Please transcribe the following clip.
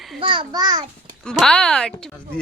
Bhatt.